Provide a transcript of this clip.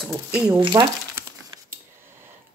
E uva.